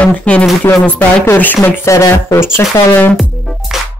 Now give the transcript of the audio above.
Yeni videomuzda görüşmek üzere. Hoşça kalın.